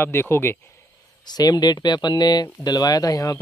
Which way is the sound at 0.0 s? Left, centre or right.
Left.